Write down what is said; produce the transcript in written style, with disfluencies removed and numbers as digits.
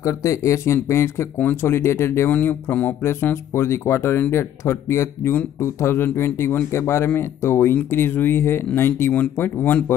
करते Asian paints के consolidated revenue from operations for the quarter ended 30 June 2021 के बारे में, तो वो इंक्रीज हुई है 91.1।